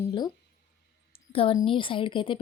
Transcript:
ఇంకా అవన్నీ సైడ్కి అయితే.